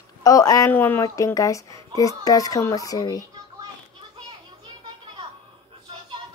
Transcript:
Oh, and one more thing, guys. This does come with Siri.